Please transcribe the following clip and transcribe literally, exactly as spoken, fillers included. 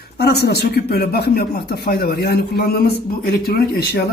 Ara sıra söküp böyle bakım yapmakta fayda var. Yani kullandığımız bu elektronik eşyalar.